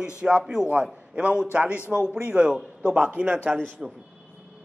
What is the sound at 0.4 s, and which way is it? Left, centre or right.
Speech, centre.